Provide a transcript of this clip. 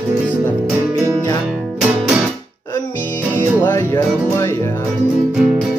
Выставь ты меня, милая моя.